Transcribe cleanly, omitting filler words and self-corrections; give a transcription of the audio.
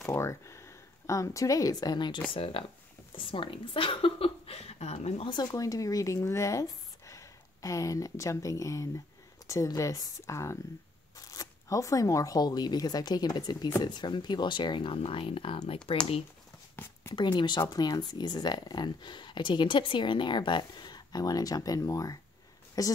For 2 days, and I just set it up this morning. So I'm also going to be reading this and jumping in to this, hopefully more wholly, because I've taken bits and pieces from people sharing online, like Brandy Michelle Plans uses it, and I've taken tips here and there, but I want to jump in more. It's just